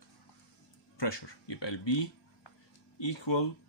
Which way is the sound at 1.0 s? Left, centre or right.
Left.